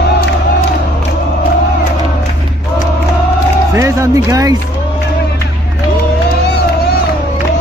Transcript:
Say something, guys.